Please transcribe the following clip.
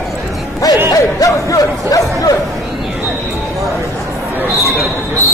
Hey, that was good. That was good.